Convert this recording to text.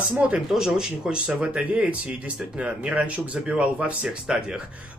Смотрим, тоже очень хочется в это верить, и действительно Миранчук забивал во всех стадиях.